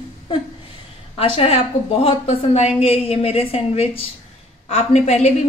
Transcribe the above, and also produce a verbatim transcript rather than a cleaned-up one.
आशा है आपको बहुत पसंद आएंगे ये मेरे सैंडविच। आपने पहले भी।